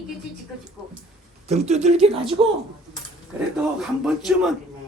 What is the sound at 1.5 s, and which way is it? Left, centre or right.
Speech, centre.